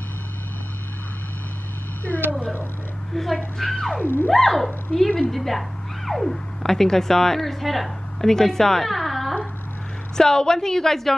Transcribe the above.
Threw a little bit. He was like, no! He even did that. I think I saw it. He threw his head up. I think I saw it. Nah. So one thing you guys don't